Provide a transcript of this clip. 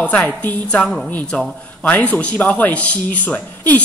在低张溶液中，马铃薯细胞会吸水，一。